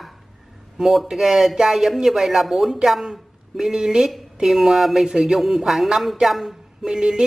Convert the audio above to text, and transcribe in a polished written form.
Một chai giấm như vậy là 400 ml thì mà mình sử dụng khoảng 500 ml.